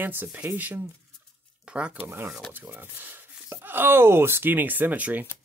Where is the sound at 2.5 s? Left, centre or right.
Right.